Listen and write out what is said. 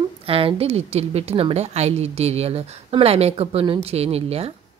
And little bit നമ്മുടെ eyelid ഏരിയയിൽ. നമ്മൾ I makeup ഒന്നും ചെയ്യുന്നില്ല.